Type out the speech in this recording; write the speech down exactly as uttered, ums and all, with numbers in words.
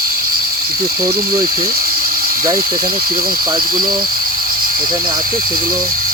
কিছু শোরুম রয়েছে, যাই সেখানে কীরকম কাজগুলো এখানে আছে সেগুলো।